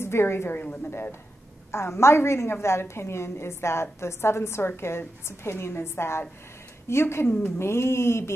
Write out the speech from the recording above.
Very, very limited. My reading of that opinion is that the Seventh Circuit's opinion is that you can maybe